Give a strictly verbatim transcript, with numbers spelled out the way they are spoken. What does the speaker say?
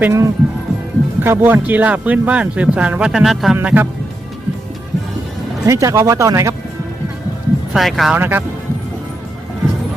เป็น ขบวนกีฬาพื้นบ้านสืบสานวัฒนธรรมนะครับ นี่จากอบตไหนครับ ทรายขาวนะครับ